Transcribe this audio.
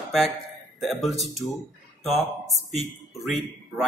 Back the ability to talk, speak, read, write.